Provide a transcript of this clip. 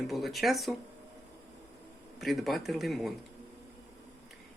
Було часу придбати лимон.